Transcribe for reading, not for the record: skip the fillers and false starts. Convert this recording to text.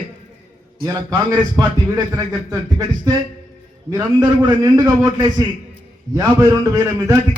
ఇలా కాంగ్రెస్ పార్టీ వీడైతే టికెట్ ఇస్తే మీరందరూ కూడా నిండుగా ఓట్లేసి 52,000 మెజార్టీ.